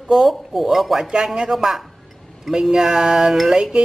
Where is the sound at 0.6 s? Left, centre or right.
Centre.